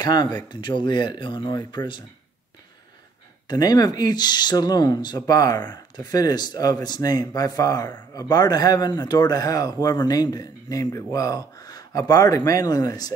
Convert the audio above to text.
Convict in Joliet, Illinois prison. The name of each saloon's a bar, the fittest of its name by far. A bar to heaven, a door to hell, whoever named it, named it well. A bar to manliness.